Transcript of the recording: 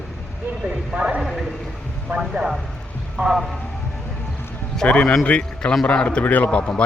சரி, நன்றி. கிளம்புறேன். அடுத்த வீடியோவில் பார்ப்போம். பாய்.